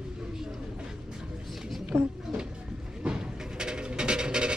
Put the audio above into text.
Go ahead.